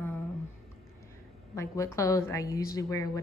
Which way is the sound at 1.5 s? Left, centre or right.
Centre.